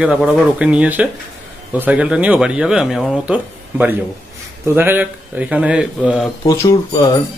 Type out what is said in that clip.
তারপর আবার ওকে নিয়ে এসে ও সাইকেলটা নিয়ে ও বাড়ি যাবে, আমি আমার মতো বাড়ি যাবো। তো দেখা যাক, এখানে প্রচুর।